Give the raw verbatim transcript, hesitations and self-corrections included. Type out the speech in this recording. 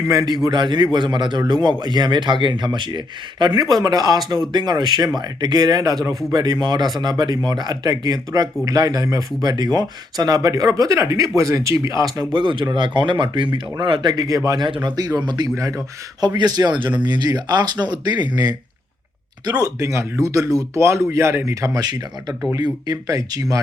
မန်ဒီကိုဒါဒီနေ့ပွဲစဉ်မှာဒါကျွန်တော်လုံးဝကိုအရန်ပဲထားခဲ့နေထားမှရှိတယ်။ဒါဒီနေ့ပွဲစဉ်မှာဒါ Arsenal အသင်းကတော့ရှင်းပါတယ်။တကယ်တမ်းဒါကျွန်တော် full back တွေမှာဒါ center back တွေမှာဒါ attacking threat ကိုလိုက်နိုင်မဲ့ full back တွေကို center back တွေအဲ့တော့ပြောချင်တာဒီနေ့ပွဲစဉ်ကြည့်ပြီး Arsenal ပွဲကိုကျွန်တော်ဒါခေါင်းထဲမှာတွေးမိတာပေါ့နော်။ဒါ tactical ဘာညာကျွန်တော်သိတော့မသိဘူးဒါတော့ hobbyist အောင်ကျွန်တော်မြင်ကြည့်တာ Arsenal အသင်းတွေနဲ့သူတို့အသင်းကလူတလူသွားလို့ရတဲ့အနေအထားမှာရှိတာကတော်တော်လေးကို impact ကြီးမား။